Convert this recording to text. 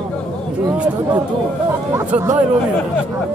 Šta ti je to? Sad najnovije.